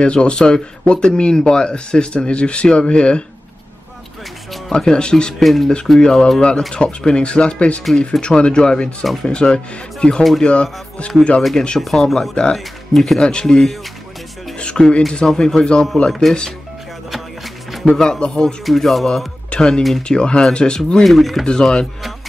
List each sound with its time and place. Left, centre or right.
0.0 s speech: left
4.7 s speech: centre
5.4 s speech: centre
5.9 s speech: centre
11.8 s speech: centre
13.2 s speech: centre
17.1 s music: centre
17.9 s speech: centre
18.7 s speech: centre
19.5 s speech: centre
21.0 s speech: centre
21.5 s speech: centre